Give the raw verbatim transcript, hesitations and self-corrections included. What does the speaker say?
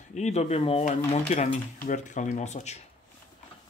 I dobijemo ovaj montirani vertikalni nosač.